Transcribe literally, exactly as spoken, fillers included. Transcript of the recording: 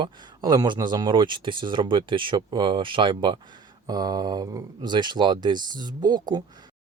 Але можна заморочитись і зробити, щоб е, шайба е, зайшла десь збоку.